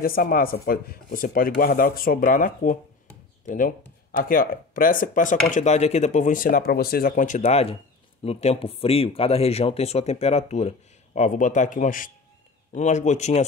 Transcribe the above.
Essa massa. Você pode guardar o que sobrar na cor, entendeu? Aqui, ó, pra essa quantidade aqui, depois eu vou ensinar pra vocês a quantidade no tempo frio. Cada região tem sua temperatura. Ó, vou botar aqui umas gotinhas.